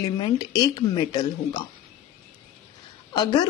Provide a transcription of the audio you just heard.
Element एक metal होगा। अगर